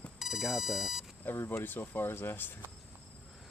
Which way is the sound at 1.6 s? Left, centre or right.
Left.